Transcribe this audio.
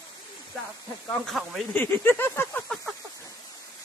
จากกล้องของไม่ดี